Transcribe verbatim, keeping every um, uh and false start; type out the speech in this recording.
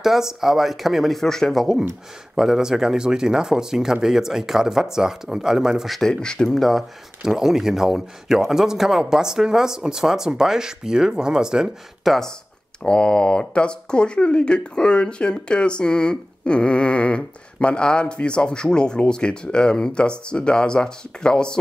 Das, aber ich kann mir immer nicht vorstellen, warum. Weil er das ja gar nicht so richtig nachvollziehen kann, wer jetzt eigentlich gerade was sagt. Und alle meine verstellten Stimmen da auch nicht hinhauen. Ja, ansonsten kann man auch basteln was. Und zwar zum Beispiel, wo haben wir es denn? Das. Oh, das kuschelige Krönchenkissen. Hm. Man ahnt, wie es auf dem Schulhof losgeht. Ähm, das, da sagt Klaus